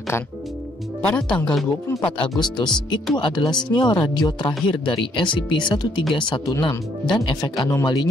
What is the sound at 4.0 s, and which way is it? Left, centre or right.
Speech, left.